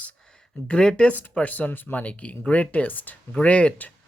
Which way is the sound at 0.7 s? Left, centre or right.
Centre.